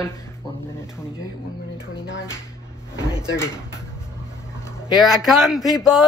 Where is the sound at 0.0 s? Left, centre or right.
Centre.